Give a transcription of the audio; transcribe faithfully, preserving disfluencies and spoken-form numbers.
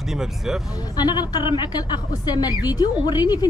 قديمة بزاف. أنا غنقرب معك الأخ أسامة الفيديو ووريني فين.